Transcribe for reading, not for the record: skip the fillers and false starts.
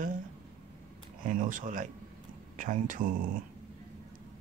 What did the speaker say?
And also like trying to.